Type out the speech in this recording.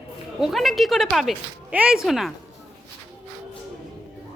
ওখানে কি করে পাবে? এই সোনা।